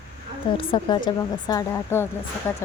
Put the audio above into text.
तर सकाळच्या बघा 8:30 वाजल्या सकाळच्या.